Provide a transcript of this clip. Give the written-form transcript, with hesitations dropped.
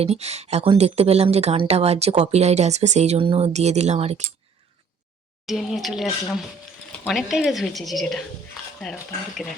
এখন দেখতে পেলাম যে গানটা বাজছে, কপিরাইট আসবে, সেই জন্য দিয়ে দিলাম আর কি। জিরে নিয়ে চলে আসলাম, অনেকটাই বেশ হয়েছে জিরেটা। দাঁড়াও তোমাদেরকে।